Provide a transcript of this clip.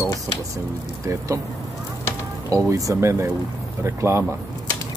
Osoba sa invaliditetom. Ovo iza mene je reklama.